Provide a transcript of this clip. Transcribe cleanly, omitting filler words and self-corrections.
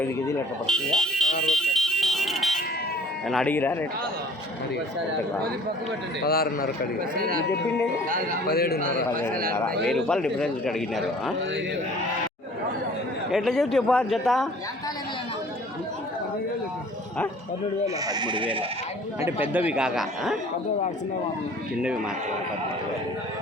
5 కేజీలు అట్లా పడుతుందా? నేను అడిగిరా రేటు? ఎంతకు? 16.5 కడిగి. మీరు చెప్పింది? 17.5. 17.5. 1000 రూపాయలు డిఫరెన్స్ అడిగినారు. ఆ? ఎట్లా చెప్తే బా జత? ఆ? 13,000. అంటే పెద్దవి కాక, ఆ? చిన్నవి మాత్రమే 13,000.